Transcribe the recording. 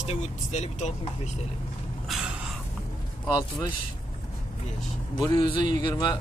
Bitta 30 talik, bitta 65 talik. 60 5. 120.